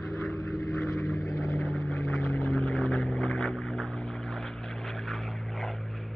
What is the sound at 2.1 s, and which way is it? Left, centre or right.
Vehicle, left.